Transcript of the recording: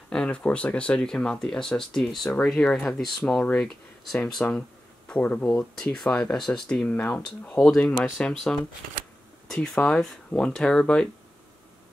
And of course, like I said, you can mount the SSD. So right here I have the SmallRig Samsung portable T5 SSD mount holding my Samsung T5 1 terabyte.